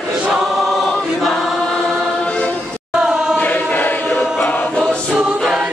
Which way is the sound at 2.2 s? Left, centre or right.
Left.